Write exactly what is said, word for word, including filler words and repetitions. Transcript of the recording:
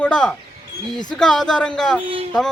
కూడా ఈ ఇసుక ఆధారంగా తమ.